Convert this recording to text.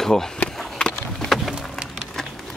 Cool.